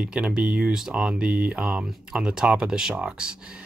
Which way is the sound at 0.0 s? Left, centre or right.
Centre.